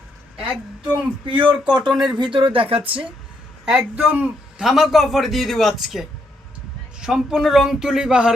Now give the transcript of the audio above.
একদম পিওর কটনের ভিতরে দেখাচ্ছি, একদম ধামাকা অফার দিয়ে দিব আজকে। সম্পূর্ণ রং তুলি বাহার।